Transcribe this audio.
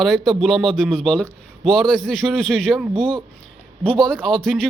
Arayıp da bulamadığımız balık. Bu arada size şöyle söyleyeceğim. Bu balık 6.